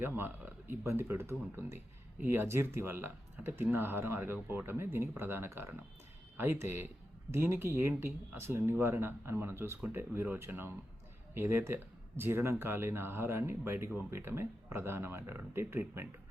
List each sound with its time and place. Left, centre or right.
0.0 s speech: right